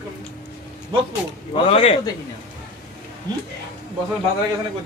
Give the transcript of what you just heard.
বসবো। ভালো লাগে? দেখি না। বছর বাজারে গেছে না।